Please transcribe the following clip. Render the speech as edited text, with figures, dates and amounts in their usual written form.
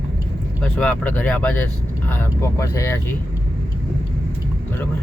બસ હવે આપણે ઘરે આ બાજુ પોકવા થયા છીએ, બરોબર.